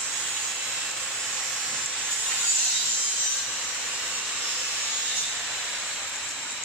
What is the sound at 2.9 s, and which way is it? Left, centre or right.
Sawing, right.